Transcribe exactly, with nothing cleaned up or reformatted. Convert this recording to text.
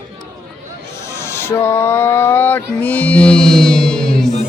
Shot miss.